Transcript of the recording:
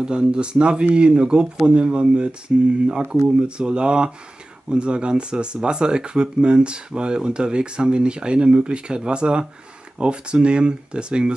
Dann das Navi, eine GoPro nehmen wir mit, einen Akku mit Solar, unser ganzes Wasserequipment, weil unterwegs haben wir nicht eine Möglichkeit, Wasser aufzunehmen. Deswegen müssen